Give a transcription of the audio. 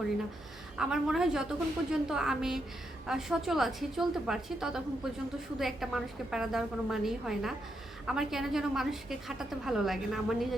করি না। আমার মনে হয় যতক্ষণ পর্যন্ত আমি সচল আছি, চলতে পারছি, ততক্ষণ পর্যন্ত শুধু একটা মানুষকে প্যারা দেওয়ার কোনো মানেই হয় না। আমার কেন যেন মানুষকে খাটাতে ভালো লাগে না। আমার নিজের।